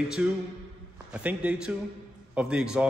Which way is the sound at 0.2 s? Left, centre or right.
Centre.